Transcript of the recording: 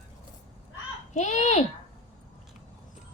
Hey.